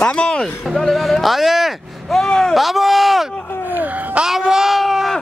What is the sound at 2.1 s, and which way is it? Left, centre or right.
Speech, centre.